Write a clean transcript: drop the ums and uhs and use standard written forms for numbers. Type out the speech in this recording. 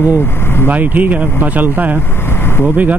वो भाई ठीक है, उतना चलता है, वो भी घर।